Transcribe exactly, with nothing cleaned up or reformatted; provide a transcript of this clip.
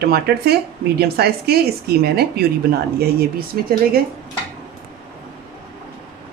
टमाटर थे medium size के, इसकी मैंने प्यूरी बना ली है, ये भी इसमें चले गए।